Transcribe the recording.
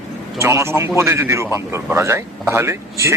জনসম্পদে যদি রূপান্তর করা যায়, তাহলে সেই